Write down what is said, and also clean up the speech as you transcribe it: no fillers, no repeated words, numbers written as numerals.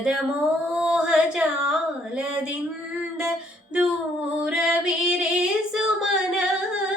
ಮೋಹ ಜಾಲದಿಂದ ದೂರವಿರಿಸು ಮನ.